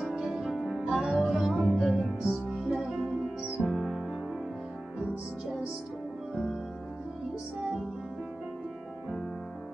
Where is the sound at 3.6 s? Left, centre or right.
Centre.